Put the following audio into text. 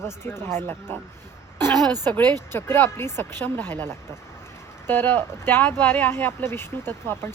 व्यवस्थित राहायला लागतात, सगळे चक्र आपली सक्षम राहायला लागतात. तर त्याद्वारे आहे आपलं विष्णू तत्व आपण.